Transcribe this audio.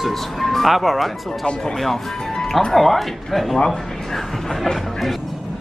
I'm alright until Tom put me off. I'm alright, mate. Hello.